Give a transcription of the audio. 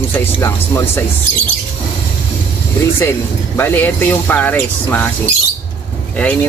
Size lang, small size. Grizzle. Bali, ito yung pares, mga singko. Kaya.